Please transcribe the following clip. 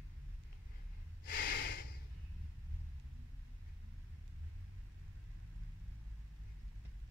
(no speech)